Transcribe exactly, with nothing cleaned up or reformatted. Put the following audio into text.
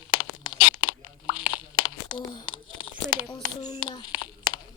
Oh, Şöyle yapalım. O sonunda.